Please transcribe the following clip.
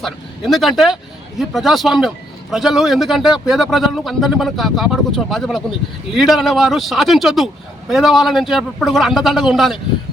ఎందుకంటే ఇది ప్రజాస్వామ్యం. ప్రజలు ఎందుకంటే పేద ప్రజలను అందరినీ మనం కాపాడుకోవాల్సిన బాధ్యత మనకుంది. లీడర్ అనేవారు శాసించొద్దు, పేదవాళ్ళ నుంచి ఎప్పుడు కూడా అండదండగా ఉండాలి.